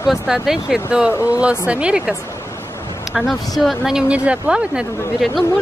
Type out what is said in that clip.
Коста Адехи до Лос-Америкас. Оно все, на нем нельзя плавать, на этом побережье. Ну,